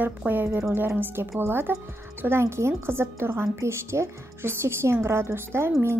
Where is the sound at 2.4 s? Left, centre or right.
Right.